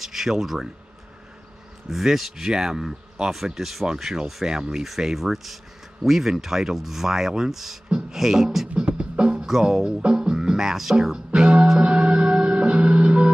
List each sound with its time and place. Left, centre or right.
0.0 s speech: centre
1.9 s speech: centre
7.9 s music: centre